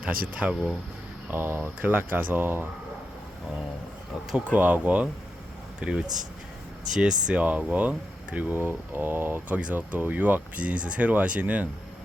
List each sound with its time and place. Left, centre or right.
0.0 s speech: right
1.3 s speech: right
4.5 s speech: right